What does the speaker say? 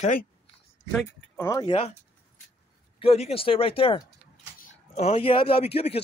Okay? Yeah. Good, you can stay right there. Yeah, that'll be good because